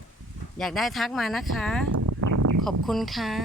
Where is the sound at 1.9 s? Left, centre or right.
Right.